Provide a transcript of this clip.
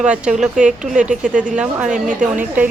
বাচ্চাগুলোকে একটু লেটে খেতে দিলাম, আর এমনিতে অনেকটাই।